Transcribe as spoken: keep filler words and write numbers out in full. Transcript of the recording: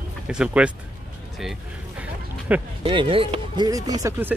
Es el Quest. Sí. Hey, hey, here it is a.